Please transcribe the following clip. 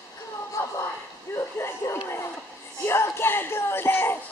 Come on, Papa. You can do it. You can do this.